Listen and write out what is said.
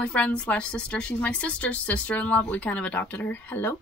My friend slash sister. She's my sister's sister-in-law, but we kind of adopted her. Hello.